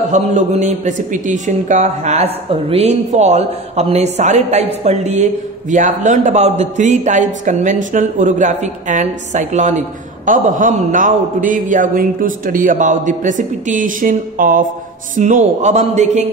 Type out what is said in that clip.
हम लोगों ने प्रेसिपिटेशन का हैज रेनफॉल हमने सारे टाइप्स पढ़ लिए। We have learned about the three types, conventional, orographic and cyclonic. अब हम now today we are going to study about the precipitation of snow. अब हम देखेंगे।